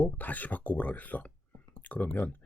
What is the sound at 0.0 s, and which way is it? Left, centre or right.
Speech, left.